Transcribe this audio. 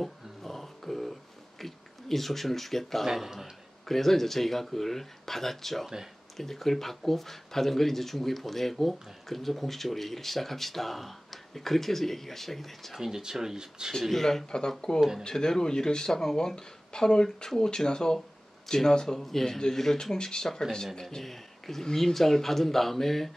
그 instruction을 주겠다. 네네네. 그래서 이제 저희가 그걸 받았죠. 이제 그걸 받고 받은 걸 이제 중국에 보내고 그러면서 공식적으로 얘기를 시작합시다. 그렇게 해서 얘기가 시작이 됐죠. 그게 이제 7월 27일. 7일 날 받았고 네네. 제대로 일을 시작한 건 8월 초 지나서 이제 일을 조금씩 시작하기 시작했죠. 예. 그래서 위임장을 받은 다음에.